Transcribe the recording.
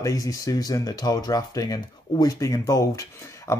Lazy Susan, the tile drafting, and always being involved.